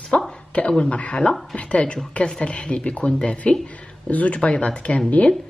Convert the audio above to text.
كأول مرحلة نحتاجو كاس تاع الحليب يكون دافي، زوج بيضات كاملين.